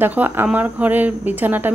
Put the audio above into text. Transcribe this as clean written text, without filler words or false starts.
দেখো আমার ঘরের বিছানাটা।